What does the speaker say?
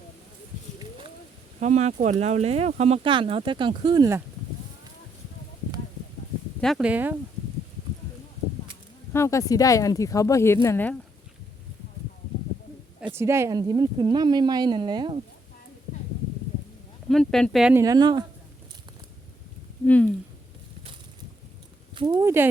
เขามาก่อนเราแล้ว เขามาก้านเอาแต่กลางคืนล่ะ จักแล้ว เฮาก็สิได้อันที่เขาบ่เห็นนั่นแหล้ว สิได้อันที่มันขึ้นมาใหม่ๆนั่นแหล้ว มันแปลนๆนี่แหล้วเนาะ อุ้ยได้